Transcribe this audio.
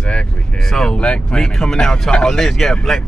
Exactly. Yeah, so Black me coming out to all this, yeah, Black.